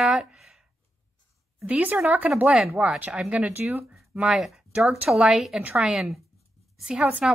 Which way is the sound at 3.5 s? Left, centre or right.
Right.